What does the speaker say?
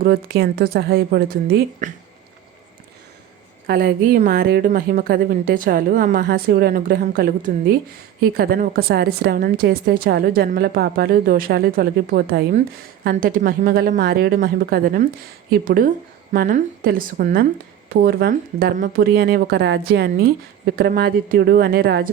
గ్రోత్కి ఎంతో సహాయపడుతుంది. అలాగే ఈ మారేడు మహిమ కథ వింటే చాలు ఆ మహాశివుడి అనుగ్రహం కలుగుతుంది. ఈ కథను ఒకసారి శ్రవణం చేస్తే చాలు జన్మల పాపాలు దోషాలు తొలగిపోతాయి. అంతటి మహిమగల మారేడు మహిమ కథను ఇప్పుడు మనం తెలుసుకుందాం. పూర్వం ధర్మపురి అనే ఒక రాజ్యాన్ని విక్రమాదిత్యుడు అనే రాజు.